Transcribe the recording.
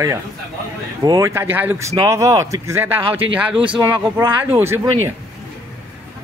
Aí, ó. Foi, tá de Hilux nova, ó. Se quiser dar voltinha de Hilux, vamos comprar uma Hilux, viu, Bruninha?